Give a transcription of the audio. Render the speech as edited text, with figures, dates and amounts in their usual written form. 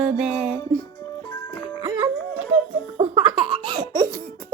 Tövbe. Anam.